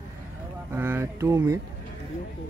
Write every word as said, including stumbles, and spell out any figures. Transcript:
Two meet.